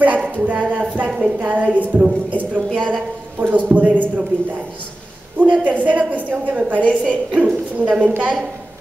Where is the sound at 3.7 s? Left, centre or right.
Right.